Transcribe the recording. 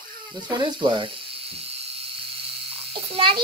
This one is black. It's not.